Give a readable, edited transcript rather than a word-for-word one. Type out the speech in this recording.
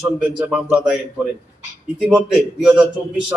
বেঞ্চে মামলা দায়ের করেন। ইতিমধ্যে 2024 সাল।